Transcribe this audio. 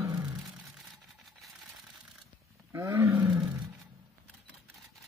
(no speech)